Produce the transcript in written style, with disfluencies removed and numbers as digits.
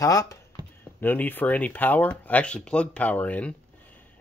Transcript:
Top, no need for any power. I actually plugged power in.